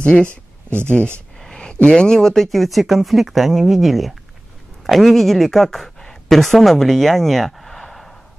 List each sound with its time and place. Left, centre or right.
0.0 s speech: left; by 8.2 s centre